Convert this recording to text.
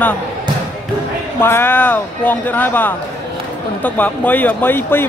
បាទពងទៀតហើយបាទបន្ទុកបាទ3 3 2។